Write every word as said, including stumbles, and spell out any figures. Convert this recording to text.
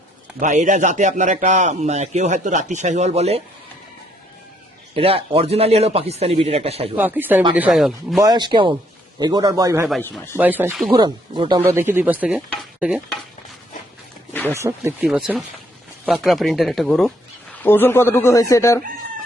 ভাই, এটা যাতে আপনার একটা উম, কেউ হয়তো রাতি শাহিওয়াল বলে, এটা অরিজিনালি হলো পাকিস্তানি বিটের একটা শাহিওয়াল। পাকিস্তানি ব্রিটিশ শাহিওয়াল। বয়স কেমন? এই গোটার বয়স ভাই বাইশ মাস। বাইশ মাস। একটু ঘুরান গরুটা, আমরা দেখি দুই পাশ থেকে থেকে। দর্শক দেখতেই পাচ্ছেন, পাকড়া প্রিন্টের একটা গরু। ওজন কতটুকু হয়েছে এটার?